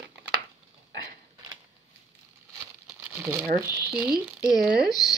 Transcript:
There she is.